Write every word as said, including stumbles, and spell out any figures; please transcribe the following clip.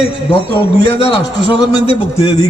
গত দুই হাজার আট সালের মধ্যে বক্তৃতা দিয়ে।